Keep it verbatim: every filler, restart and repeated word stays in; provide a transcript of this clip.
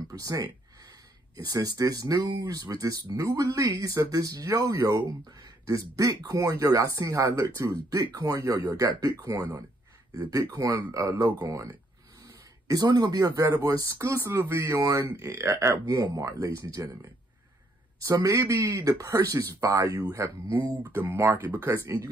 Percent. And since this news, with this new release of this yo-yo, this Bitcoin yo-yo, I seen how it looked too. It's Bitcoin yo-yo. It got Bitcoin on it. There's a Bitcoin uh, logo on it. It's only gonna be available exclusively on at Walmart, ladies and gentlemen. So maybe the purchase value have moved the market because, and you